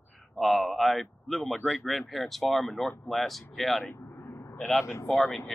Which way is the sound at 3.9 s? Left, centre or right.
Left.